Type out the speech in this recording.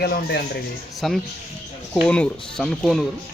ఎలా ఉంటాయి అంటారు ఇవి? Sun conure.